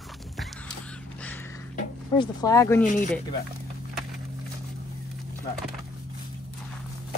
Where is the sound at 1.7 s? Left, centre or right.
Centre.